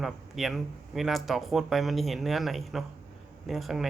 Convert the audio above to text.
หรับเหรียญเวลาต่อโค้ดไปมันจะเห็นเนื้อในเนาะ เนื้อข้างใน